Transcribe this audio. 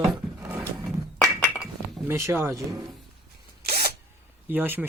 Meşe ağacı. Yaş meşe.